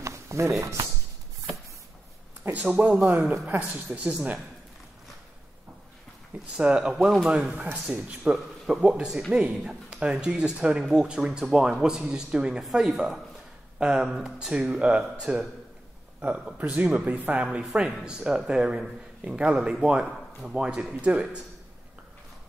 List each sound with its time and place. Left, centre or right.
0.0 s a sound: right
2.4 s speech: right
6.5 s speech: centre
7.5 s speech: right
7.8 s speech: centre
16.5 s speech: right
18.0 s speech: centre
20.1 s speech: centre
20.5 s speech: centre